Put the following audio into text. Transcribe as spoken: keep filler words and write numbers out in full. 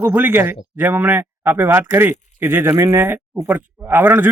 ભૂલી ગયા છે. જેમ અમને આપે વાત કરી કે જે જમીનને ઉપર આવરણ.